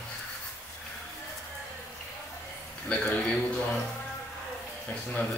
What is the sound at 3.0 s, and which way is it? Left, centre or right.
Speech, left.